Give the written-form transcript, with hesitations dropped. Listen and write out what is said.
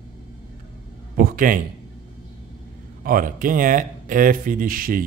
Por quem? Ora, quem é f de x?